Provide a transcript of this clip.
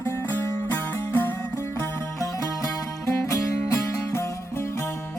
(no speech)